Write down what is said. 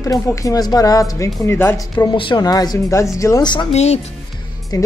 É um pouquinho mais barato, vem com unidades promocionais, unidades de lançamento, entendeu?